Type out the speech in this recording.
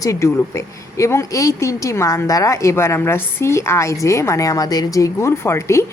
Do লুপে। এবং এই তিনটি মান দ্বারা এবার আমরা CIJ মানে আমাদের যে গুণফলটি।